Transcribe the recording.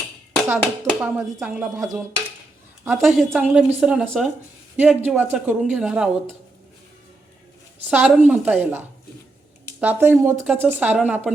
साजूक तुपामध्ये चांगला भाजून. आता हे चांगलं मिश्रण असं एक जीवाचं करून घेणार आहोत. सारण म्हणता याला. तर आता हे मोदकाचं सारण आपण.